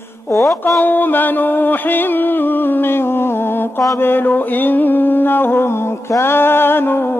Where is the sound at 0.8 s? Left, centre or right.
Left.